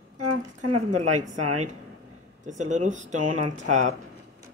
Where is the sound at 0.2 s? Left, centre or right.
Right.